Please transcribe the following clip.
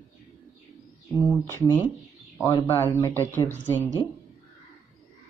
मूंछ में और बाल में टचअप्स देंगे।